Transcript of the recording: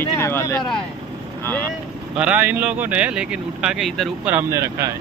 खींचने वाले। हाँ, भरा इन लोगों ने, लेकिन उठा के इधर ऊपर हमने रखा है।